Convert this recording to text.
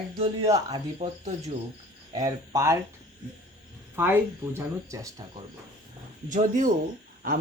একদলীয় আধিপত্য যুগ এর পার্ট 5 বোঝানোর চেষ্টা করব। যদিও।